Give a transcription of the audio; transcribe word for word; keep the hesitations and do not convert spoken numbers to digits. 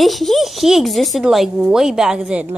He, he existed like way back then.